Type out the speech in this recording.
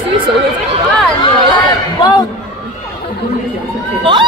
So wow.